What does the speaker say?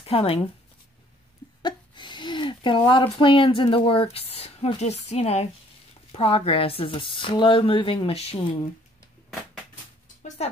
Coming. Got a lot of plans in the works. Or just, you know, progress is a slow-moving machine. What's that?